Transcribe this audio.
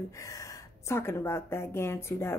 Talking about that, getting to that.